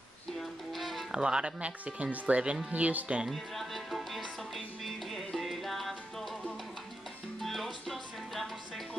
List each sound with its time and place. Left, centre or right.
0.4 s music: centre
1.1 s speech: right
3.3 s music: centre
7.4 s music: centre